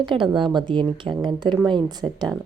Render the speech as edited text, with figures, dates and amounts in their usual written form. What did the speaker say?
കിടന്നാൽ മതി എനിക്ക്, അങ്ങനത്തെ ഒരു മൈൻഡ് സെറ്റാണ്.